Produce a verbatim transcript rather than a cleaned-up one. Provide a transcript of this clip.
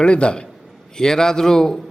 ಇದ್ದಾವೆ. ಏನಾದರೂ.